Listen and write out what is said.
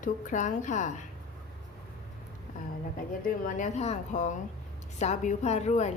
ทุกครั้งค่ะ แล้วก็อย่าลืมว่าแนวทางของสาวบิวพารวย